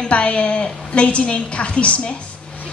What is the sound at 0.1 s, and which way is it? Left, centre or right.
A woman's voice, left.